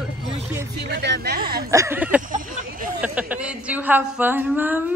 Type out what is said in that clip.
You can't see with that mask. Did you have fun, Mom?